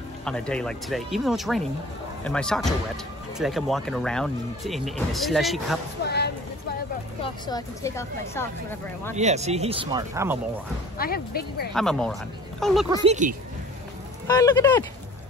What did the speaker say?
On a day like today, even though it's raining and my socks are wet, it's like I'm walking around in a slushy cup. That's why I brought socks, so I can take off my socks whenever I want. Yeah, see, he's smart. I'm a moron. I have big brain. I'm a moron. Oh, look, Rafiki. Oh, look at that.